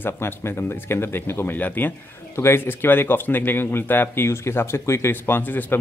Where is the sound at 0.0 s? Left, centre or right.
Left.